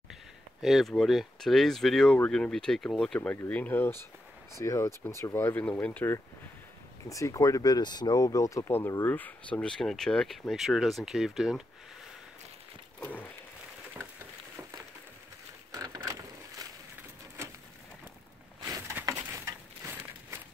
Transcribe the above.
Hey everybody, today's video we're going to be taking a look at my greenhouse, see how it's been surviving the winter. You can see quite a bit of snow built up on the roof, so I'm just going to check, make sure it hasn't caved in.